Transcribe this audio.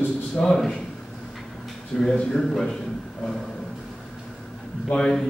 Just astonished, to answer your question, by the